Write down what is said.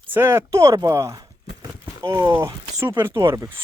Це торба. О, супер торбик.